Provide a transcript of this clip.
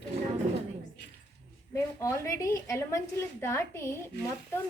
మేము ఆల్రెడీ ఎలమంచిలి దాటి మొత్తం.